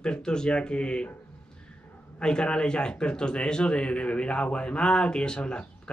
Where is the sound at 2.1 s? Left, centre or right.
Centre.